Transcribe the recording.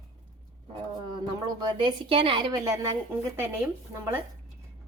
നമ്മൾ ഉപദേശിക്കാൻ ആരുമില്ല എന്നെങ്കിൽ തന്നെയും നമ്മൾ.